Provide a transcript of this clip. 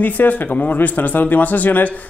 Índices que, como hemos visto en estas últimas sesiones,